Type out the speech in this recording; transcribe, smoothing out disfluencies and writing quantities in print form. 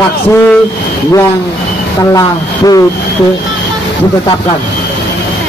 Saksi yang telah ditetapkan.